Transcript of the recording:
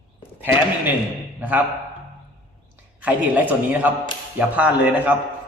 แถมอีกหนึ่งนะครับ ใครที่เห็นไลฟ์สดนี้นะครับ อย่าพลาดเลยนะครับ